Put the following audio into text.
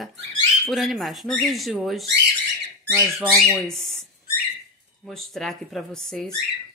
Por animais. No vídeo de hoje, nós vamos mostrar aqui para vocês.